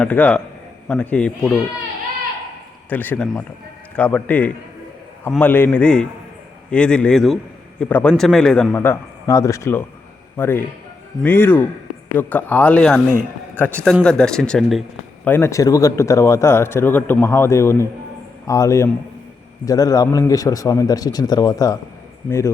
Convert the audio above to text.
అన్నట్టుగా మనకి ఇప్పుడు తెలిసిందనమాట. కాబట్టి అమ్మ లేనిది ఏది లేదు, ఈ ప్రపంచమే లేదనమాట నా దృష్టిలో. మరి మీరు యొక్క ఆలయాన్ని ఖచ్చితంగా దర్శించండి. పైన చెరువుగట్టు తర్వాత చెరువుగట్టు మహాదేవుని ఆలయం జడల రామలింగేశ్వర స్వామిని దర్శించిన తర్వాత మీరు.